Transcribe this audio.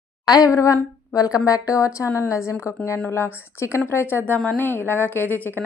Hi everyone, welcome back to our channel Nazeem cooking and vlogs. Chicken fry చేద్దామని ఇలాగా KG chicken.